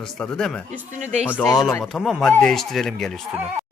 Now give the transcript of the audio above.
Isladı değil mi? Üstünü değiştirelim Hadi ağlama hadi. Tamam mı? Hadi değiştirelim gel üstünü.